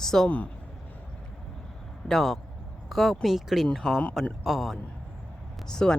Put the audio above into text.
ส้ม ดอกก็มีกลิ่นหอมอ่อนๆ ส่วน